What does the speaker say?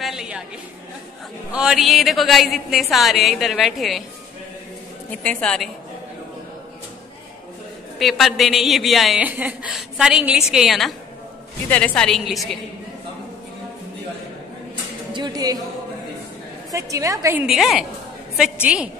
पहले ही आ गए। और ये देखो गाइस, इतने सारे इधर बैठे हुए, इतने सारे पेपर देने ये भी आए हैं। सारे इंग्लिश के ही है ना, इधर है सारे इंग्लिश के। झूठे, सच्ची में आपका हिंदी का है? सच्ची?